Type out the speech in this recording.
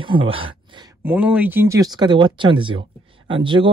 物は、ものの1日2日で終わっちゃうんですよ。15